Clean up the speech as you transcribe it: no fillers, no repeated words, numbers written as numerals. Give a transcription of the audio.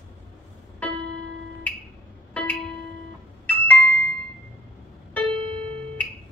(no speech)